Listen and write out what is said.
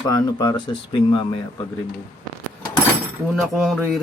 Paano para sa spring mamaya pag remove. Una kong